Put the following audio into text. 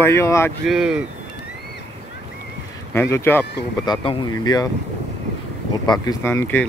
भाइयों, आज मैं सोचा आपको बताता हूँ इंडिया और पाकिस्तान के।